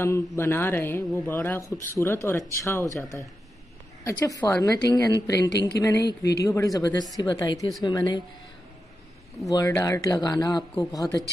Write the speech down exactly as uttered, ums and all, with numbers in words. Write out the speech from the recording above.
हम बना रहे हैं वो बड़ा खूबसूरत और अच्छा हो जाता है। अच्छा, formatting and printing की मैंने एक वीडियो बड़ी ज़बरदस्त सी बताई थी, उसमें मैंने वर्ड आर्ट लगाना आपको बहुत अच्छा।